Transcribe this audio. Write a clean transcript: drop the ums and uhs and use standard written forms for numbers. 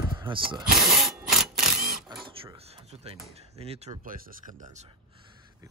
That's the truth. That's what they need. They need to replace this condenser.